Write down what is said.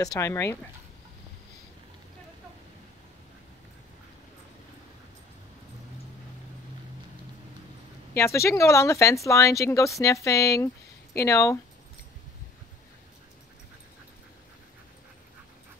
This time, right? Yeah, so she can go along the fence line. She can go sniffing, you know.